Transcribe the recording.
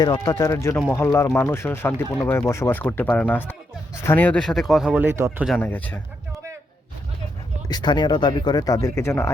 অত্যাচারের জন্য মহল্লার মানুষও শান্তিপূর্ণভাবে বসবাস করতে পারে না। স্থানীয়দের সাথে কথা বলেই তথ্য জানা গেছে। স্থানীয়রা দাবি করে তাদেরকে যেন।